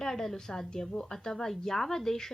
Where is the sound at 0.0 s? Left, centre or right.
Centre.